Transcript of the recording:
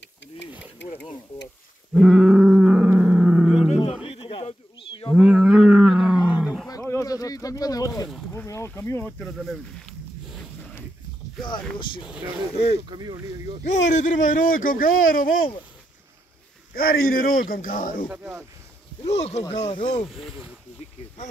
Ja ne dam nikom da... Ja kamion otjera da ne vidim. Gari, loši. Kamion nije još. Gari, drmaj rogom, garo, mama. Gari, ne rogom, garo. Rogom, garo.